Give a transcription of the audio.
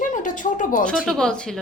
ওটা ছোট বল। ছোট বল ছিল।